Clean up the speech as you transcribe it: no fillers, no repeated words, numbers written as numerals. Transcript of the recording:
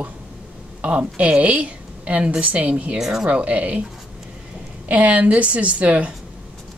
A, and the same here, row A. And this is the